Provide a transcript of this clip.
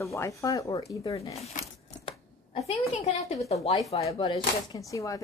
The Wi-Fi or Ethernet? I think we can connect it with the Wi-Fi, but as you guys can see, Wi-Fi.